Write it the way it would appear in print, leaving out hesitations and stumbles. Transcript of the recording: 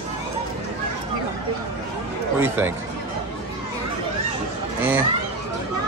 What do you think? Eh.